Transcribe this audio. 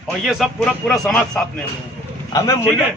और ये सब पूरा पूरा समाज साथ में हम लोगों को। हमें ठीक है।